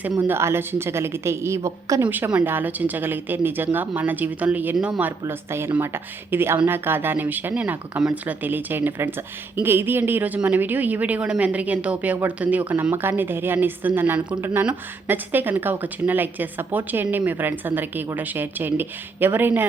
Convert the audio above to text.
ముందు ఆలోచించగలిగితే, ఈ ఒక్క నిమిషం అండి ఆలోచించగలిగితే నిజంగా మన జీవితంలో ఎన్నో మార్పులు వస్తాయి అన్నమాట. ఇది అవునా కాదా అనే విషయాన్ని నాకు కమెంట్స్లో తెలియచేయండి ఫ్రెండ్స్. ఇంకా ఇది అండి ఈరోజు మన వీడియో. ఈ వీడియో కూడా మీ అందరికీ ఎంతో ఉపయోగపడుతుంది, ఒక నమ్మకాన్ని ధైర్యాన్ని ఇస్తుందని అనుకుంటున్నాను. నచ్చితే కనుక ఒక చిన్న లైక్ చేసి సపోర్ట్ చేయండి. మీ ఫ్రెండ్స్ అందరికీ కూడా షేర్ చేయండి. ఎవరైనా.